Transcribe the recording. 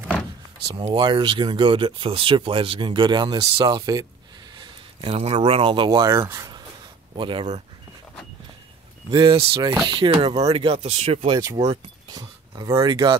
So my wire is going to go for the strip light is going to go down this soffit, and I'm going to run all the wire, whatever. This right here, I've already got the strip lights work. I've already got